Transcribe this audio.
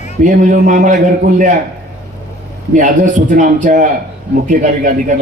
PM आम्हाला घरकुल द्या. मी आजच सूचना आमच्या मुख्य कार्यकारी अधिकारी.